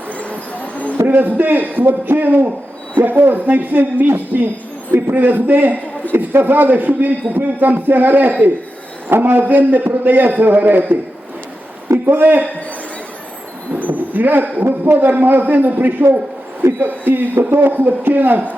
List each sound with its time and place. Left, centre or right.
0.1 s a sound: left
1.0 s a man's voice: right
12.1 s a man's voice: right
13.7 s a man's voice: right
16.6 s speech: right
17.1 s a man's voice: right